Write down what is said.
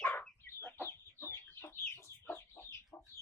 (no speech)